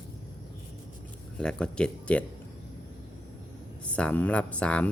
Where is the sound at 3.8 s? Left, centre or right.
Centre.